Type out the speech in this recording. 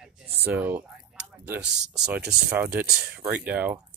So I just found it right now.